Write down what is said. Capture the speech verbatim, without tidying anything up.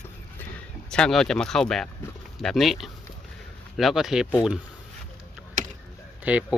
ช่างก็จะมาเข้าแบบแบบนี้ แล้วก็เทปูน เทปูน